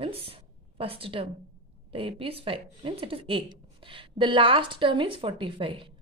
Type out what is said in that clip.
Means first term, the AP is 5, means it is A. The last term is 45.